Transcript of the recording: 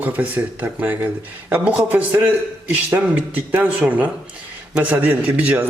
Kafesi takmaya geldi. Ya bu kafesleri işlem bittikten sonra mesela diyelim ki bir cihaz